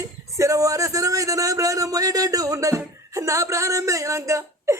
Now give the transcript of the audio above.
శరవార శరమైతే నా ప్రాణం పోయేటట్టు ఉన్నది. నా ప్రాణం పోయినాక.